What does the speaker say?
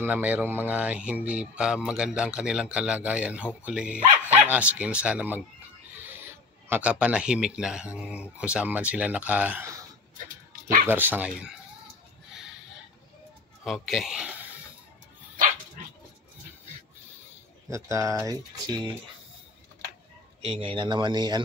Na mayroong mga hindi pa maganda ang kanilang kalagayan. Hopefully, I'm asking sana makapanahimik na kung saan man sila naka lugar sa ngayon. Okay. At si ingay na naman ni ano.